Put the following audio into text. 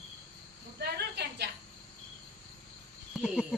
Mudarur kenca.